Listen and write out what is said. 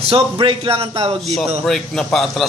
Soft brake lang ang tawag dito. Soft brake na paatras.